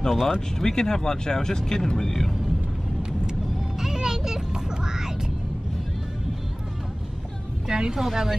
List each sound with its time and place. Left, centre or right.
0.0 s speech: centre
3.8 s music: centre
7.6 s speech: right
7.9 s speech: centre